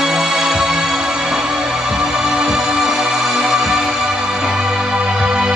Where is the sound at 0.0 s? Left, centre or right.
Centre.